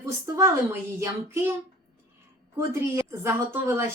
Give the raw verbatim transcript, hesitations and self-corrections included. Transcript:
Пустували мої ямки, котрі я заготовила.